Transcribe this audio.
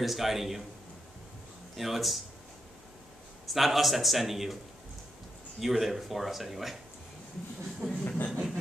Just guiding you. You know, it's not us that's sending you. You were there before us anyway.